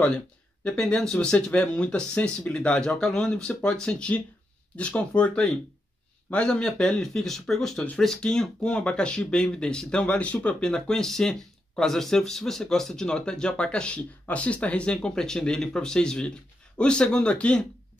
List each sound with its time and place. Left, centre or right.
0.7 s speech: centre